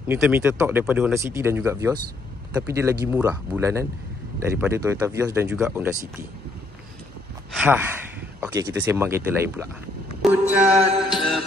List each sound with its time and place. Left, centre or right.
0.0 s speech: centre
7.5 s speech: centre
10.3 s music: centre